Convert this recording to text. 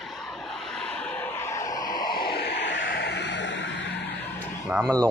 น้ำมันลง